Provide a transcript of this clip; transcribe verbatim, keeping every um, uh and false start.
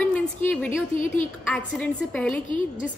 Mince की ये video थी ठीक एक्सीडेंट से पहले की, जिसमें।